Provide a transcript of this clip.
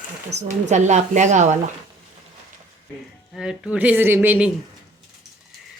आता सोहम चालला आपल्या गावाला. 2 days remaining.